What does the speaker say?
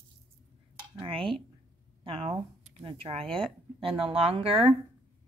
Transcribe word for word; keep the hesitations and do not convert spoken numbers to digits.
All right, now I'm gonna dry it. And the longer